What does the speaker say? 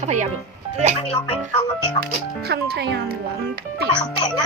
เขาพยายามอยู่ มันมีล็อกไหมเอาเราแกะออก ทำพยายามอยู่อะมันติด เขาแกะง่าย